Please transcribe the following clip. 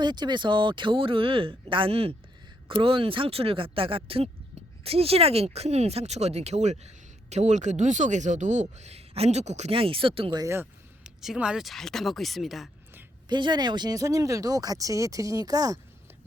횟집에서 겨울을 난 그런 상추를 갖다가 튼실하게 큰 상추거든. 겨울 그 눈 속에서도 안 죽고 그냥 있었던 거예요. 지금 아주 잘 따먹고 있습니다. 펜션에 오신 손님들도 같이 드리니까.